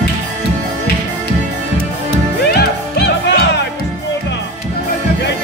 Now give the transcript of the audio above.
Dawaj, młoda!